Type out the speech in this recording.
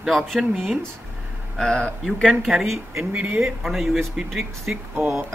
The option means you can carry NVDA on a USB stick or